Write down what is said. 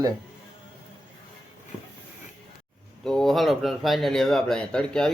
તો હાલો friend, finally હવે આપણે અહીંયા તડકે આવી.